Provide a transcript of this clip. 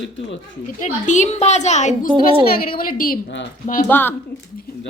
দেখতে পাচ্ছ? এটা ডিম ভাজা, বুঝতে পারছেন না, এটাকে বলে ডিম। হ্যাঁ। বাহ।